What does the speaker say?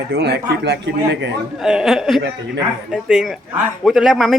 ดูหลายคลิปแล้วคลิปนี้ไม่เคยเห็น เออ คลิปตีไม่เคยเห็น จริงอุ้ยตอนแรกมาไม่